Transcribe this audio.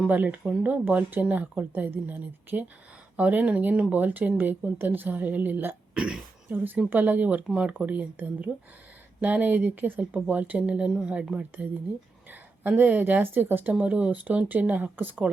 ನಂಬಲ್ಲಿ ಇಟ್ಕೊಂಡು ಬಾಲ್ ಚೈನ್ನ ಹಾಕ್ಕೊಳ್ತಾ ಇದ್ದೀನಿ ನಾನು ಇದಕ್ಕೆ. ಅವರೇ ನನಗೇನು ಬಾಲ್ ಚೈನ್ ಬೇಕು ಅಂತಲೂ ಸಹ ಹೇಳಿಲ್ಲ. ಅವರು ಸಿಂಪಲ್ಲಾಗಿ ವರ್ಕ್ ಮಾಡಿಕೊಡಿ ಅಂತಂದರು. ನಾನೇ ಇದಕ್ಕೆ ಸ್ವಲ್ಪ ಬಾಲ್ ಚೈನೆಲ್ಲನೂ ಆ್ಯಡ್ ಮಾಡ್ತಾಯಿದ್ದೀನಿ. ಅಂದರೆ ಜಾಸ್ತಿ ಕಸ್ಟಮರು ಸ್ಟೋನ್ ಚೈನ್ನ ಹಾಕಿಸ್ಕೊಳ್ಳ.